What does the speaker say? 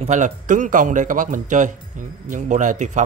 Phải là cứng công để các bác mình chơi. Những bộ này tuyệt phẩm.